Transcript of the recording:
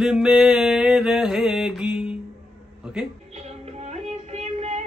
में रहेगी। ओके।